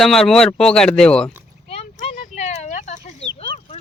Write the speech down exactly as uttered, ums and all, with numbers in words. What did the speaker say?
તમારે મોર પોગાડ દેવો. એમ થાય ને એટલે વેતા થઈ જાય.